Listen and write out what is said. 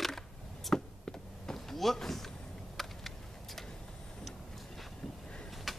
Whoops.